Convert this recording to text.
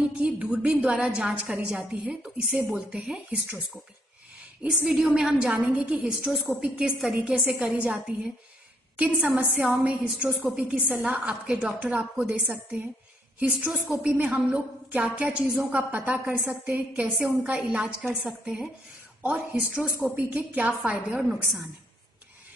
की दूरबीन द्वारा जांच करी जाती है तो इसे बोलते हैं हिस्टेरोस्कोपी। इस वीडियो में हम जानेंगे कि हिस्टेरोस्कोपी किस तरीके से करी जाती है, किन समस्याओं में हिस्टेरोस्कोपी की सलाह आपके डॉक्टर आपको दे सकते हैं, हिस्टेरोस्कोपी में हम लोग क्या क्या चीजों का पता कर सकते हैं, कैसे उनका इलाज कर सकते हैं और हिस्टेरोस्कोपी के क्या फायदे और नुकसान हैं।